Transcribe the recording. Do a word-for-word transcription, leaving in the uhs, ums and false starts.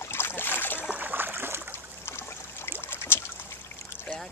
Back.